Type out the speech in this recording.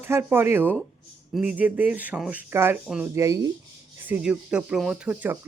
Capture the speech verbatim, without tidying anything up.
কথার পরেও নিজেদের সংস্কার অনুযায়ী শ্রীযুক্ত প্রমথ চক্র।